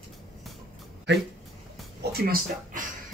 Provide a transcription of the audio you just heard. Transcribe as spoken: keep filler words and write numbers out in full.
はい、起きました。